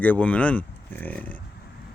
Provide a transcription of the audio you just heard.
보면은.